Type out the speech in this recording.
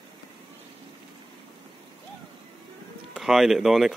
Khai leh dawn e.